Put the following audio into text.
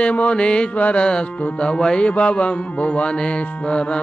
ಮುನೀಶ್ವರ ಸ್ತುತ ವೈಭವಂ ಭುವನೇಶ್ವರಂ.